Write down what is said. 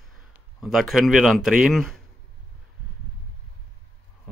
Und da können wir dann drehen.